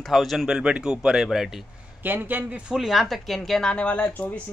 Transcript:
1000 velvet के ऊपर है variety. Can can भी फुल यहाँ तक can can आने वाला है, 24।